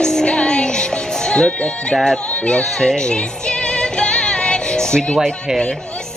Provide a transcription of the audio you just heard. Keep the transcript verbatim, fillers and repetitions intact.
Look at that Rosé with white hair.